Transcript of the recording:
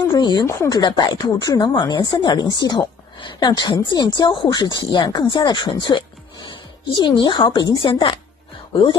精准语音控制的百度智能网联3.0系统，让沉浸交互式体验更加的纯粹。一句“你好，北京现代”，我有点。